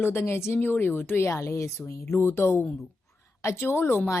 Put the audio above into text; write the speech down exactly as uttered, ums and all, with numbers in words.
လိုသူငယ်ချင်းမျိုးတွေကိုတွေ့ရလဲဆိုရင်လိုသုံးလို့အကျိုးလိုမှ။